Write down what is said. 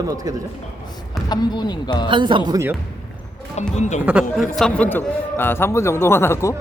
어떻게 되죠? 한 3분인가. 한 3분이요? 3분 정도. 3분 정도. 아, 3분 정도만 하고?